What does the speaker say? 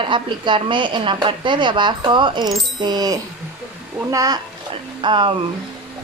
Aplicarme en la parte de abajo una.